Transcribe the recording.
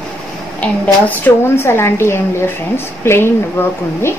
And stones అలాంటివి ఏం లేవు friends, plain work ఉంది.